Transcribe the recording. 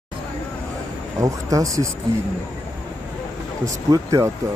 Auch das ist Wien. Das Burgtheater.